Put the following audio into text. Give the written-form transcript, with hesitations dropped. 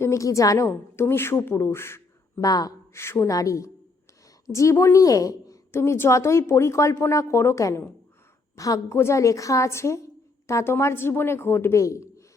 তুমি কি জানো তুমি সুপুরুষ বা সুনারী? জীবন নিয়ে তুমি যতই পরিকল্পনা করো কেন, ভাগ্য যা লেখা আছে তা তোমার জীবনে ঘটবেই।